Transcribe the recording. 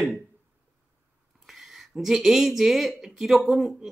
যে এই যে কিরকম।